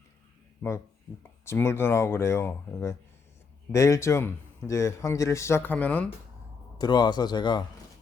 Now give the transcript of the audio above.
막 진물도 나오고 그래요. 그러니까 내일쯤 이제 환기를 시작하면은 들어와서 제가.